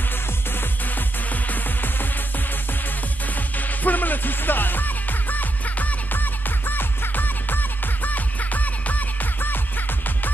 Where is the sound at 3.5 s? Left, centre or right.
Left.